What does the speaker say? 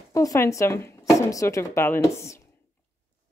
We'll find some sort of balance.